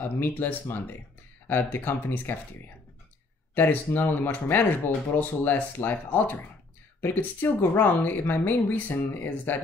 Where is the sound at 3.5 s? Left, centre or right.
Left.